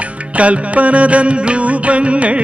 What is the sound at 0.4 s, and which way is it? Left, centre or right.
Music, right.